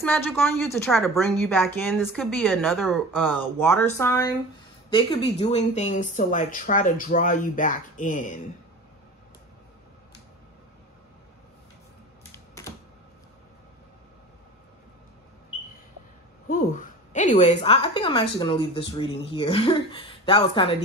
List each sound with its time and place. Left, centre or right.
0.0 s a woman's voice: centre; by 8.4 s left
16.4 s a woman's voice: left